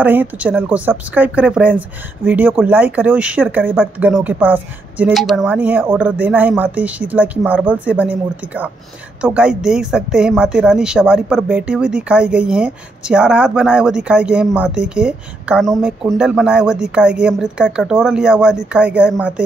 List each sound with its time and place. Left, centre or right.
0.0 s a woman's voice: centre